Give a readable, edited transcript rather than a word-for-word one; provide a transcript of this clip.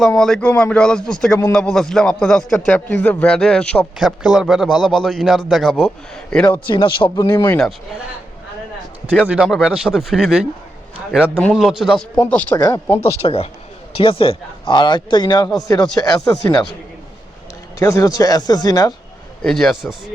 আসসালামু আলাইকুম, আমি রয়্যাল স্পোর্টস থেকে মুন্না বলতেছিলাম। আপনাদের আজকে ট্যাপ কিংসের ব্যাটে সব খ্যাপ খেলার ব্যাটে ভালো ভালো ইনার দেখাবো। এটা হচ্ছে ইনার সর্বনিম্ন ইনার, ঠিক আছে? এটা আমরা ব্যাটের সাথে ফ্রি দিই। এটার মূল্য হচ্ছে জাস্ট 50 টাকা, হ্যাঁ 50 টাকা, ঠিক আছে? আর একটা ইনার আছে, এটা হচ্ছে SS inner, ঠিক আছে? এটা হচ্ছে SS inner, এই যে SS।